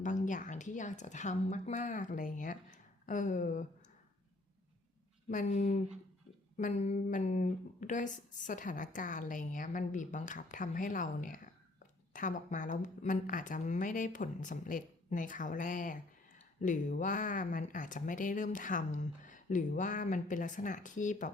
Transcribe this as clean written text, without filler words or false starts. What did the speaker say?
บางอย่างที่อยากจะทำมากๆอะไรเงี้ย เออ มันด้วยสถานการณ์อะไรเงี้ย มันบีบบังคับทำให้เราเนี่ย ทำออกมาแล้วมันอาจจะไม่ได้ผลสำเร็จในคราวแรก หรือว่ามันอาจจะไม่ได้เริ่มทำหรือว่ามันเป็นลักษณะที่แบบ